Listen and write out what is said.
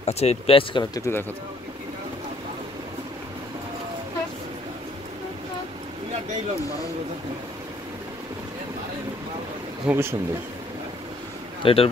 আচ্ছা, এই প্যাচ কালারটা একটু দেখাতো। খুবই সুন্দর। তো এটার।